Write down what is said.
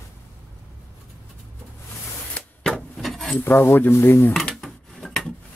И проводим линию.